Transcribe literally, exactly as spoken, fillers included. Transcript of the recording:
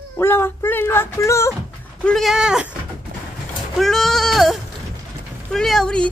올라와. 블루 일로 와. 블루. 블루야. 블루. 블루야, 우리.